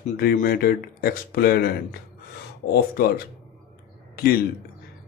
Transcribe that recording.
Dreamed explained after kill.